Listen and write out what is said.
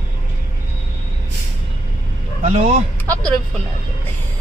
Hello. Hap dore phone.